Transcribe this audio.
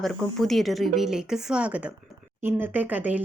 എല്ലാവർക്കും പുതിയൊരു റിവ്യൂയിലേക്ക് സ്വാഗതം. ഇന്നത്തെ കഥയിൽ